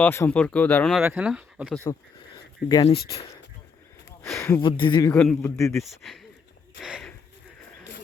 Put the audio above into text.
সম্পর্কেও ধারণা রাখে না, অথচ জ্ঞানিষ্ঠ বুদ্ধিজীবীগণ বুদ্ধি দিচ্ছে।